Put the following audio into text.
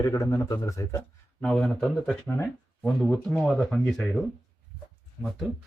ಕಡೆಯಿಂದ ತಂದರೆ ಸಹಿತ ನಾವು ಅದನ್ನು ತಂದ ತಕ್ಷಣವೇ ಒಂದು ಉತ್ತಮವಾದ ಫಂಗಿಸೈಡು ಮತ್ತು.